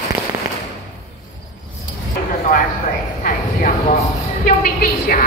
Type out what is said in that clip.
一个暖水，太阳光，用力地下。